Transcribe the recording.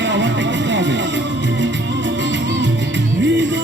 Overtake করতে হবে।